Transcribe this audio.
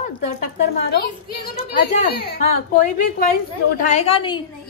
तो टक्कर मारो। अच्छा हाँ, कोई भी कॉइन उठाएगा नहीं।